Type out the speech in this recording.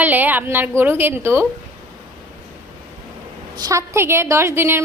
তাহলে আপনার গরু কিন্তু 7 থেকে 10 দিনের।